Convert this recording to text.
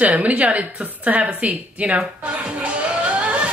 We need y'all to have a seat, you know.